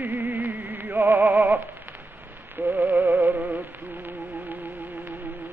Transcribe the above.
Perduta.